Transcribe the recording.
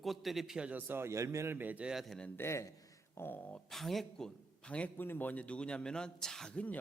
꽃들이 피어져서 열매를 맺어야 되는데 방해꾼이 뭐냐, 누구냐면은 작은